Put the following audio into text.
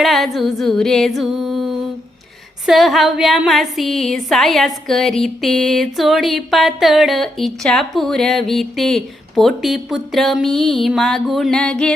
जुजू रे जू. सहाव्या मासी सायास करीते, चोडी पातळ इच्छा पुरविते, पोटी पुत्र मी मागून.